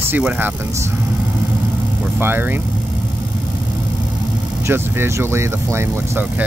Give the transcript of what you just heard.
See what happens. We're firing. Just visually, the flame looks okay.